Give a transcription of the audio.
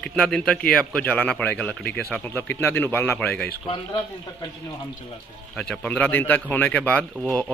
कितना दिन तक ये आपको जलाना पड़ेगा लकड़ी के साथ, मतलब कितना दिन उबालना पड़ेगा इसको? 15 दिन तक कंटिन्यू हम चलाते हैं। अच्छा, 15 दिन तक होने के बाद वो।